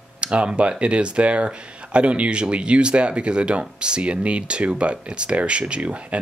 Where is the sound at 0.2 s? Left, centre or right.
Right.